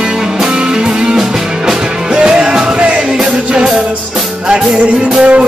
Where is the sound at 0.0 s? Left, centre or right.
Centre.